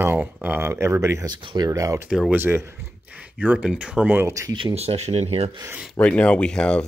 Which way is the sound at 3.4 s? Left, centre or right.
Centre.